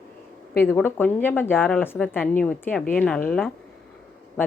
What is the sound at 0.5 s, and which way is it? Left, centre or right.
A woman's voice, centre.